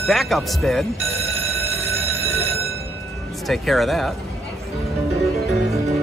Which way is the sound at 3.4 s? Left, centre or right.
Centre.